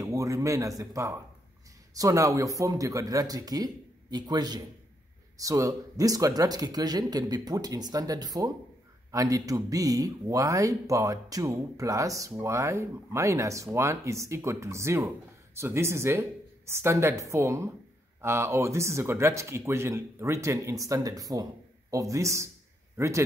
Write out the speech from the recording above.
Will remain as a power. So now we have formed the quadratic equation. So this quadratic equation can be put in standard form, and it will be y power 2 plus y minus 1 is equal to 0. So this is a standard form, or this is a quadratic equation written in standard form of this, written.